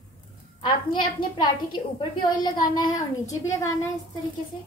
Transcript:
आपने अपने पराठे के ऊपर भी ऑयल लगाना है और नीचे भी लगाना है इस तरीके से।